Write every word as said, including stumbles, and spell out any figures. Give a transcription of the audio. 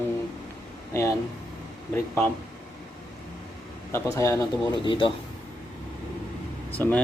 Ayan, brake pump. Tapos hayaan lang tumulo dito. Sa may